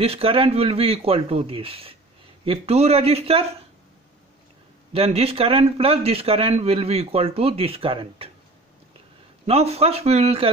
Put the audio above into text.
This current will be equal to this. If two resistor, then this current plus this current will be equal to this current. Now first we will